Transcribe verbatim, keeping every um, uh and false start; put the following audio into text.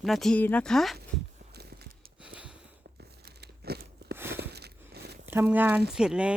นาทีนะคะ ทำงานเสร็จแล้ว